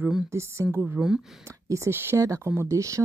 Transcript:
This single room is a shared accommodation.